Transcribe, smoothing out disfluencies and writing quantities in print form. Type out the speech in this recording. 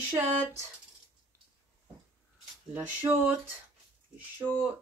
Shirt, le short, your shorts.